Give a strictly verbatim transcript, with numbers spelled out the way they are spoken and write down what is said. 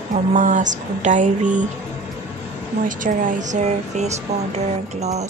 or mask or diary, moisturizer, face powder, gloss.